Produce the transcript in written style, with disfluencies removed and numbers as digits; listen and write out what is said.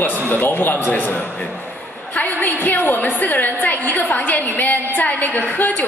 같습니다. 너무 감사했어요. 예. 还有那天我们四个人在一个房间里面，在那个喝酒。